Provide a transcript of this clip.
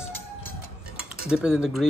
Dip it in the gravy.